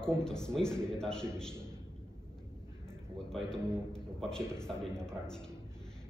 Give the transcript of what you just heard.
Каком-то смысле это ошибочно. Вот, поэтому вообще представление о практике.